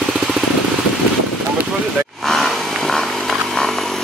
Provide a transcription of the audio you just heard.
How much was it?